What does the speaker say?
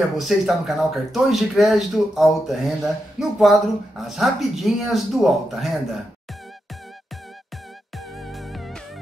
Você está no canal Cartões de Crédito Alta Renda, no quadro As Rapidinhas do Alta Renda.